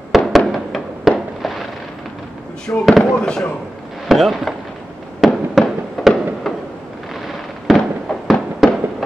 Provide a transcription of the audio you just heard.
The show before the show. Yep.